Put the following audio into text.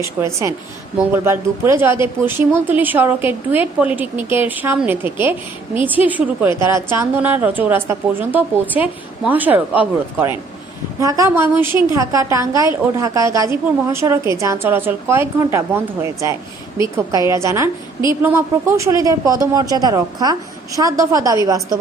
করেছেন। মঙ্গলবার দুপুরে জয়দেবপুর শিমুলতলী সড়কের ডুয়েট পলিটেকনিকের সামনে থেকে মিছিল শুরু করে তারা চান্দনার চৌরাস্তা পর্যন্ত পৌঁছে মহাসড়ক অবরোধ করেন। ঢাকা ময়মনসিংহ, ঢাকা টাঙ্গাইল ও ঢাকা গাজীপুর মহাসড়কে যান চলাচল কয়েক ঘন্টা বন্ধ হয়ে যায়। বিক্ষোভকারীরা জানান, ডিপ্লোমা প্রকৌশলীদের পদমর্যাদা রক্ষা, ৭ দফা দাবি বাস্তবায়ন।